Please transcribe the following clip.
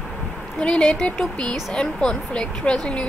Related to peace and conflict resolution.